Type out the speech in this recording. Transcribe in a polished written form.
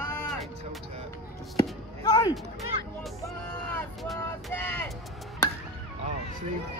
Toe tap. Oh, see?